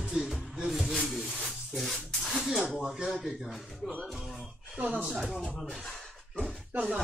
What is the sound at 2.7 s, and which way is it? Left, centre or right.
Speech, centre.